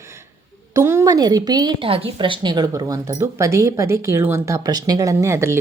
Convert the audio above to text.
ತುಂಬಾ ರಿಪೀಟ್ ಆಗಿ ಪ್ರಶ್ನೆಗಳು ಬರುವಂಥದ್ದು, ಪದೇ ಪದೇ ಕೇಳುವಂತಹ ಪ್ರಶ್ನೆಗಳನ್ನೇ ಅದರಲ್ಲಿ.